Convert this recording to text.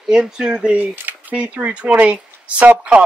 Into the P320 subcompact.